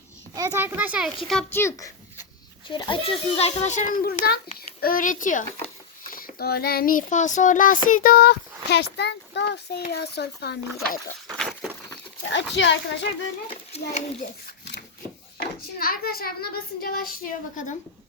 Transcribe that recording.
Evet arkadaşlar, kitapçık. Şöyle açıyorsunuz arkadaşlarım, buradan öğretiyor. Do, re, mi, fa, sol, la, si, do. Tersten do, si, la, sol, fa, mi, re, do. Şöyle açıyor arkadaşlar, böyle ilerleyeceğiz. Şimdi arkadaşlar buna basınca başlıyor, bakalım.